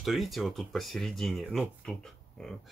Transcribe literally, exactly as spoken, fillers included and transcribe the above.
Что видите, вот тут посередине, ну тут.